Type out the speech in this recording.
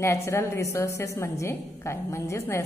Natural resources म्हणजे काय? म्हणजेच.